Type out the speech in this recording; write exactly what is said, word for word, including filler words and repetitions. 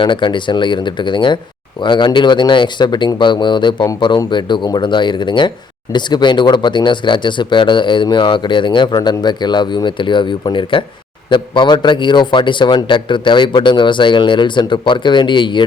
கண்டிஷனில் இருந்துட்டு இருக்குதுங்க. வண்டியில் பார்த்தீங்கன்னா எக்ஸ்ட்ரா ஃபிட்டிங் பார்க்கும்போது பம்பரும் பெட்டுக்கும் மட்டும்தான் இருக்குதுங்க. டிஸ்க் பெயிண்ட் கூட பார்த்தீங்கன்னா ஸ்க்ராச்சஸ் பேடு எதுவுமே ஆ கிடையாதுங்க. Front and back எல்லா வியூமே தெளிவாக வியூ பண்ணியிருக்கேன். இந்த power track hero forty seven tractor தேவைப்படும் விவசாயிகள் நேரில் சென்று பார்க்க வேண்டிய.